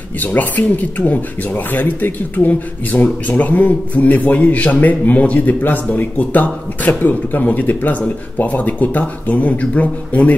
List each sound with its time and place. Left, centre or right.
0.2 s speech: left